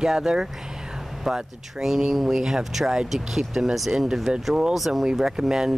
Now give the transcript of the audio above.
Together, but the training, we have tried to keep them as individuals, and we recommend.